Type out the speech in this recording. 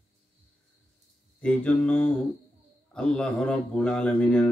এই জন্য আল্লাহ রাব্বুল আলামিনের।